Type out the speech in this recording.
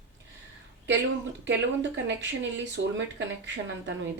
ಕೆಲವೊಂದು ಕನೆಕ್ಷನ್ ಇಲ್ಲಿ soulmate connection ಅಂತಲೂ ಇದೆ.